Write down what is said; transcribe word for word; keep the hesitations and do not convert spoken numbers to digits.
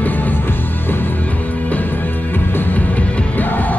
(no speech)